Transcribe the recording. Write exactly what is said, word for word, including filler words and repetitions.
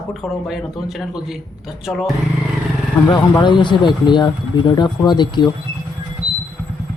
Support করো ভাই, নতুন চ্যানেল খুলছি। তো চলো, আমরা এখন বাড়াই গেছি বাইক লইয়া, ভিডিওটা পুরো দেখিও।